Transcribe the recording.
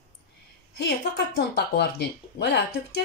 هي فقط تنطق وردن ولا تكتب.